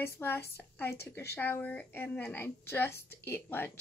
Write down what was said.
Last I took a shower and then I just ate lunch.